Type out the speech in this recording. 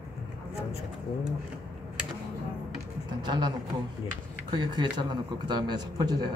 자르셨고. 일단 잘라놓고 예. 크게 크게 잘라놓고 그 다음에 사포질해야.